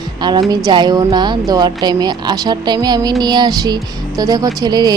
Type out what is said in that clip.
আর আমি যাইও না দেওয়ার টাইমে, আসার টাইমে আমি নিয়ে আসি। তো দেখো ছেলে।